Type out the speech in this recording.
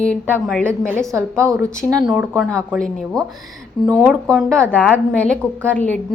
ನೀಟಾಗಿ ಮಳ್ಳದ ಮೇಲೆ ಸ್ವಲ್ಪ ರುಚಿನ ನೋಡ್ಕೊಂಡು ಹಾಕ್ಕೊಳ್ಳಿ ನೀವು. ನೋಡಿಕೊಂಡು ಅದಾದಮೇಲೆ ಕುಕ್ಕರ್ ಲಿಡ್ನ.